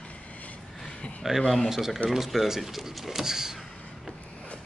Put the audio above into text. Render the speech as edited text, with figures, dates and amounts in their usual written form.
Ahí vamos a sacar los pedacitos entonces.